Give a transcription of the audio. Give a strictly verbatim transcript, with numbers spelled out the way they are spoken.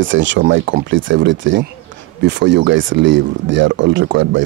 Ensure Mike completes everything before you guys leave. They are all required by.